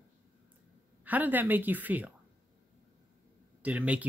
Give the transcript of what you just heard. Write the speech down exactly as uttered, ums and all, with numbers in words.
How did that make you feel? Did it make you